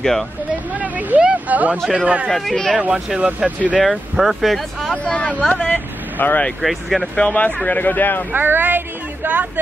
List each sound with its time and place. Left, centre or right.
0.0 s speech: centre
0.7 s speech: right
2.2 s speech: centre
3.2 s speech: right
3.8 s speech: centre
4.9 s speech: left
5.7 s vehicle: left
6.6 s speech: centre
7.2 s speech: left
8.3 s speech: right